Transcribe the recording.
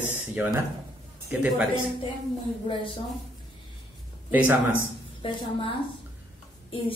Giovanna, ¿qué te parece? Muy grueso. Pesa más. Pesa más. Y